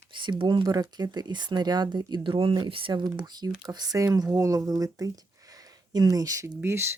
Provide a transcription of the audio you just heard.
Всі бомби, ракети, і снаряди, і дрони, і вся вибухівка, все їм в голови летить і нищить. Більше.